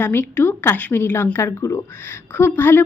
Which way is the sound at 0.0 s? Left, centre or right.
Left.